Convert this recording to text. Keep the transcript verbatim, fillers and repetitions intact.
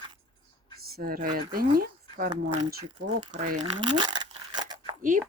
Всередині, в карманчику окремому. І